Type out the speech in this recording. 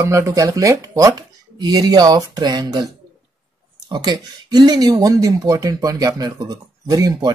Formula to calculate what? Area of triangle. Okay, ಇಲ್ಲಿ ನೀವು ಒಂದು ಇಂಪಾರ್ಟೆಂಟ್ ಪಾಯಿಂಟ್ ಜ್ಞಾಪನ ಇಟ್ಕೋಬೇಕು, ವೆರಿ ಇಂಪಾರ್ಟೆಂಟ್.